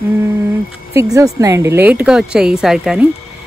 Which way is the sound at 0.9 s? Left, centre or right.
Centre.